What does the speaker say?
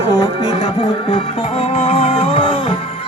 มีแต่ผู้ปกโป